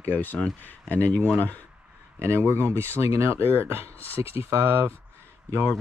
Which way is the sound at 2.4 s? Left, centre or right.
Right.